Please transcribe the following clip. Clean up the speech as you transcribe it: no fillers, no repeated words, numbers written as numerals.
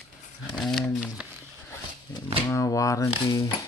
And yung mga warranty.